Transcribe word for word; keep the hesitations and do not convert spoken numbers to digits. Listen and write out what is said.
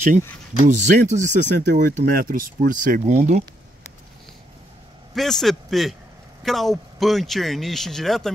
Hein? duzentos e sessenta e oito metros por segundo. P C P Krau Panzernicht diretamente.